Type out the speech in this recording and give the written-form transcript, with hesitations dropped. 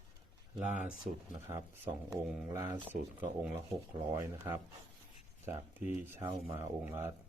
ล่าสุดนะครับสององค์ล่าสุดก็องค์ละ600นะครับ จากที่เช่ามาองค์ละ